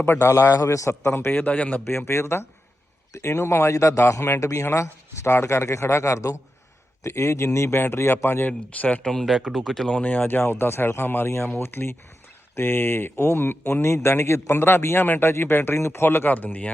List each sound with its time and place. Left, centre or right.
0.0 s a man's voice: left
1.3 s speech: left
1.5 s speech: left
2.0 s a man's voice: left
3.1 s speech: left
4.4 s speech: left
4.7 s speech: left
7.0 s a man's voice: left
8.4 s speech: left
9.0 s speech: centre
9.2 s speech: centre
9.9 s a man's voice: left
14.9 s speech: left